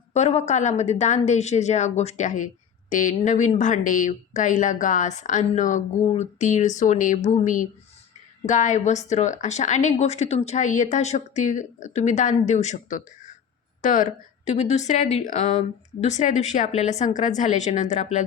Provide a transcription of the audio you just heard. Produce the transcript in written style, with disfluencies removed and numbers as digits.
पर्वकालामध्ये दान द्यायचे ज्या गोष्टी आहे ते नवीन भांडे, गाईला घास, अन्न, गूळ, तीळ, सोने, भूमी, गाय, वस्त्र अशा अनेक गोष्टी तुमच्या यथाशक्ती तुम्ही दान देऊ शकतो. तर तुम्ही दुसऱ्या दिवशी आपल्याला संक्रांत झाल्याच्या नंतर आपल्याला.